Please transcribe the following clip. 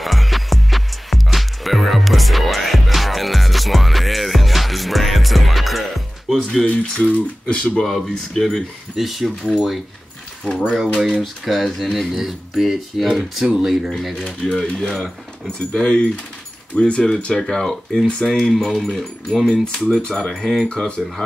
Baby, I pussy wet, and I just wanna hit it. Just bring it to my crib. What's good, YouTube? It's your boy, LV Skinny. It's your boy, Pharrell Williams' cousin, and this bitch, young 2 liter, nigga. Yeah. And today, we is here to check out Insane Moment. Woman slips out of handcuffs in